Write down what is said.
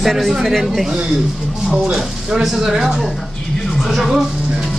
Pero diferente.